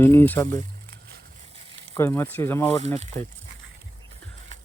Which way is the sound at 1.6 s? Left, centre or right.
Right.